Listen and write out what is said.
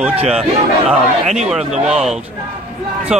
Georgia, anywhere in the world. So.